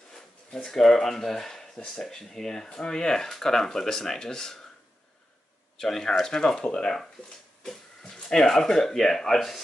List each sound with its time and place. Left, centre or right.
0.7 s speech: centre
5.8 s speech: centre